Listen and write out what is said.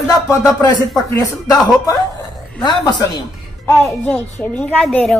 Dá pra dar presente pra criança, não dá roupa, né, Marcelinho? É, gente, é brincadeira.